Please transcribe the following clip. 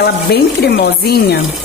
Ela bem cremosinha.